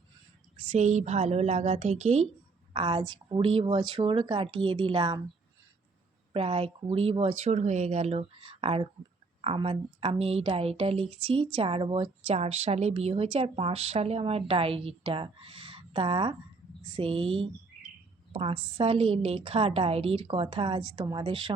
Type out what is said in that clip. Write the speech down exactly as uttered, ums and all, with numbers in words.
সেই ভালো লাগা থেকেই আজ কুড়ি বছর কাটিয়ে দিলাম, প্রায় কুড়ি বছর হয়ে গেল। আর আমার আমি এই ডায়েরিটা লিখছি চার বছ চার সালে বিয়ে হয়েছে আর পাঁচ সালে আমার ডায়েরিটা। তা সেই পাঁচ সালে লেখা ডায়েরির কথা আজ তোমাদের সঙ্গে।